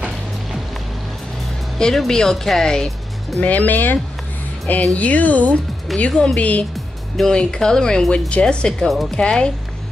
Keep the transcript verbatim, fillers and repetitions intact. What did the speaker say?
It'll be okay, man, man. And you, you gonna be doing coloring with Jessica, okay?